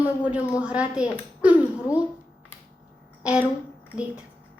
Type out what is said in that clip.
Ми будемо грати гру Ерудит.